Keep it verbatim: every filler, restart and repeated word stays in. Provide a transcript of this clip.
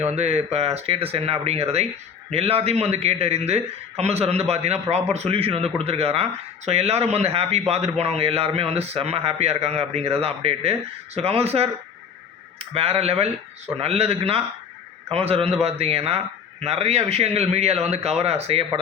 வந்து இப்போ ஸ்டேட்டஸ் என்ன அப்படிங்கிறதை எல்லாத்தையும் வந்து கேட்டறிந்து கமல் சார் வந்து பார்த்தீங்கன்னா ப்ராப்பர் சொல்யூஷன் வந்து கொடுத்துருக்காராம். ஸோ எல்லாரும் வந்து ஹாப்பி. பார்த்துட்டு போனவங்க எல்லாருமே வந்து செம்ம ஹாப்பியாக இருக்காங்க அப்படிங்கிறது தான் update. So Kamal sir வேறு லெவல். ஸோ நல்லதுக்குன்னா கமல் சார் வந்து பார்த்தீங்கன்னா நிறைய விஷயங்கள் மீடியாவில் வந்து கவராக செய்யப்பட.